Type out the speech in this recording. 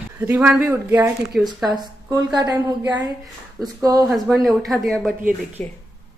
रिवान भी उठ गया है क्योंकि उसका स्कूल का टाइम हो गया है, उसको हस्बैंड ने उठा दिया। बट ये देखिए।